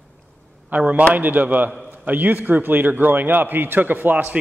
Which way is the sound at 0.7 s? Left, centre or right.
Right.